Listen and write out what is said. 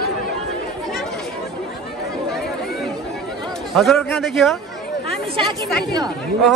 हजुरहरू कहाँदेखि हो?